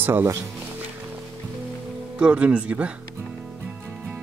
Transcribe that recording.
Sağlar. Gördüğünüz gibi.